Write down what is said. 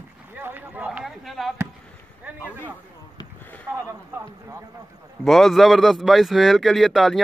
बहुत ज़बरदस्त भाई, सुहेल के लिए तालियां।